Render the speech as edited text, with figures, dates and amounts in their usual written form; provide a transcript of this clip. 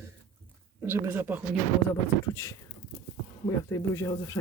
Żeby zapachu nie było za bardzo czuć. Bo ja w tej bluzie chodzę wszędzie.